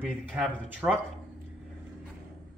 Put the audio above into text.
Be the cab of the truck.